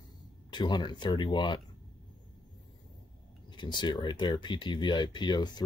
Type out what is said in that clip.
230 watt. You can see it right there, PTVI PO3.